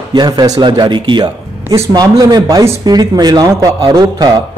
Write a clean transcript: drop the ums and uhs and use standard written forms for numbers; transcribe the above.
यह फैसला जारी किया। इस मामले में 22 पीड़ित महिलाओं का आरोप था।